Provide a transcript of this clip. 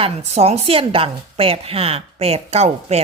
กันสองเซียนดัง 85 89